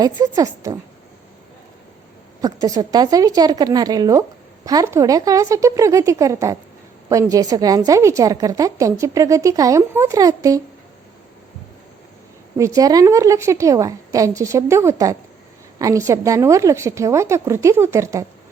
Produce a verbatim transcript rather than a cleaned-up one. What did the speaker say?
असतं. फक्त स्वतःचा विचार करणारे लोक फार थोड्या काळासाठी प्रगती करतात, पण जे सगळ्यांचा विचार करतात त्यांची प्रगती कायम होत राहते. विचारांवर लक्ष ठेवा, त्यांचे शब्द होतात आणि शब्दांवर लक्ष ठेवा, त्या कृतीत उतरतात.